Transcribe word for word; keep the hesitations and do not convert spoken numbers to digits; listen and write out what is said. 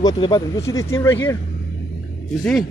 Go to the bathroom. You see this thing right here? You see?